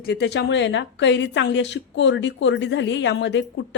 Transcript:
त्याच्यामुळे ना कैरी चांगली अशी कोरडी कोरडी झाली. यामध्ये.